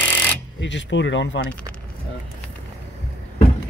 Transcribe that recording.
He just pulled it on funny.